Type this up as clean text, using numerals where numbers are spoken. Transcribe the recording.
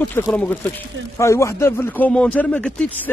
قلت لك ولا ما قلتلكش؟ هاي وحده في ال commentaire ما قلت لي.